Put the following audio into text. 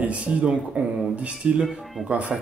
Et ici, donc, on distille donc un